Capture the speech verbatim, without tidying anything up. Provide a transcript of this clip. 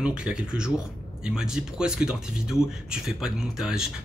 Mon oncle, il y a quelques jours, il m'a dit: pourquoi est-ce que dans tes vidéos tu fais pas de montage?